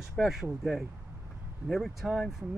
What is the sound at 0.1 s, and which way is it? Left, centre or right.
Speech, centre.